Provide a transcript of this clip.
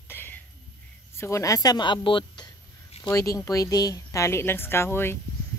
So kung asa maabot, pwedeng pwede. Tali lang sa kahoy.